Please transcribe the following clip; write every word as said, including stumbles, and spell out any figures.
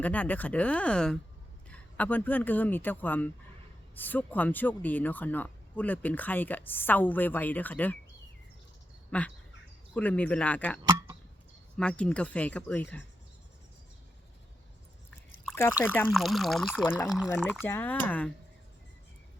กันนะเด้อค่ะเด้อ เอาเพื่อนๆก็เฮามีแต่ความ สุขความโชคดีเนาะค่ะเนาะผู้เลยเป็นไข้ก็เศร้าไวๆเด้อค่ะเด้อ มา ผู้เลยมีเวลาก็ มากินกาแฟกับเอยค่ะ กาแฟดำหอมๆสวนหลังเฮือนนะจ้า